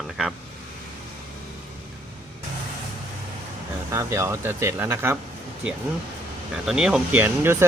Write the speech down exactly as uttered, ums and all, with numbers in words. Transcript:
นะครับ อ่าครับเดี๋ยวจะเสร็จแล้วนะครับ เขียน อ่าตัวนี้ผมเขียน user.